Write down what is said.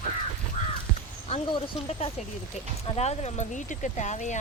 அங்கே ஒரு சுண்டக்காய் செடி இருக்குது. அதாவது நம்ம வீட்டுக்கு தேவையான.